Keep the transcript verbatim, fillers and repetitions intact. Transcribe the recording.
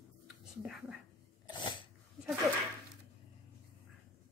بسم الله الرحمن الرحيم.